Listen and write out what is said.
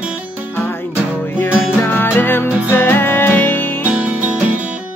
I know you're not empty.